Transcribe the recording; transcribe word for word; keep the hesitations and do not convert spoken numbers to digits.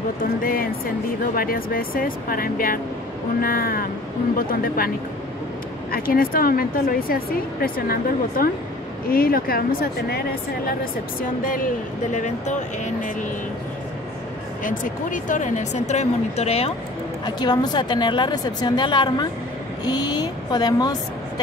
Botón de encendido varias veces para enviar una, un botón de pánico. Aquí en este momento lo hice así, presionando el botón, y lo que vamos a tener es la recepción del, del evento en el en Securitor, en el centro de monitoreo. Aquí vamos a tener la recepción de alarma y podemos